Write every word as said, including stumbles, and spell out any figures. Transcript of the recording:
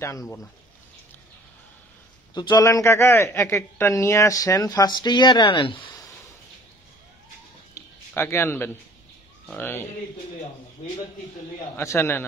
টানবো না। তো চলেন কাকা, এক একটা নিয়ে আসেন। ফার্স্ট ইয়ার আনেন, কাকে আনবেন? আচ্ছা নেন।